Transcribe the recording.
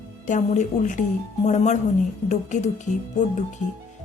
त्यामुळे उलटी, मळमळ होणे, डोकेदुखी, पोटदुखी.